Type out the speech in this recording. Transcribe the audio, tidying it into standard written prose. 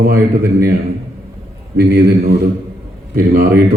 ആയിട്ട് തന്നെയാണ് വിനീത് എന്നോട് പെരുമാറിയിട്ടുള്ളത്.